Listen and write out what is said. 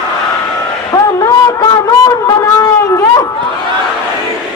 वो नए कानून बनाएंगे।